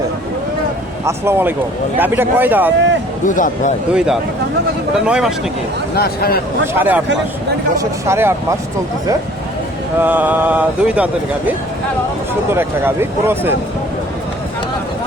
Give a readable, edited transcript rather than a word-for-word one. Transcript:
আসসালামু আলাইকুম। গাভীটা কয় দাঁত? দুই দাঁত ভাই। দুই দাঁত। এটা 9 মাস নাকি? না, 8.5। 8.5 মাস। দর্শক, 8.5 মাস চলতেছে। দুই দাঁতের গাভী, সুন্দর একটা গাভী, ক্রসের।